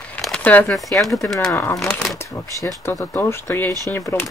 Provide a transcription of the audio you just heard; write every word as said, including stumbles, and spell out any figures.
Связанное с ягодами, а может быть, вообще что-то то, что я еще не пробовала.